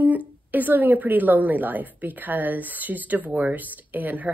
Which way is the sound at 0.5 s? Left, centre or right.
Right.